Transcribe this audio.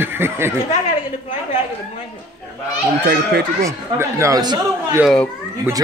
If I gotta get a blanket, I get a blanket. Let me take a picture, bro. No, yeah, but.